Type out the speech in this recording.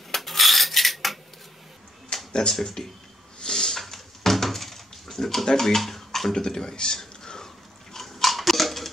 That's 50. I'm going to put that weight onto the device.